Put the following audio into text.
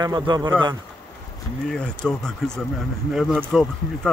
Nema dobar dan. Nije dobar za mene, nema dobar mi dan.